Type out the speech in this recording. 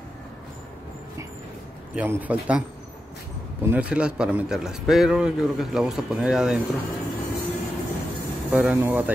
Ya me falta ponérselas para meterlas, pero yo creo que se las vamos a poner adentro para no batallar.